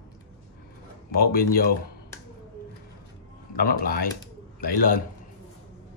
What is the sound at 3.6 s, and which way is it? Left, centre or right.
Speech, left.